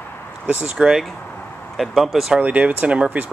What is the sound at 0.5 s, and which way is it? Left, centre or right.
Speech, right.